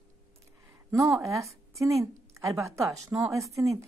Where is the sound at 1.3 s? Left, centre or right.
Right.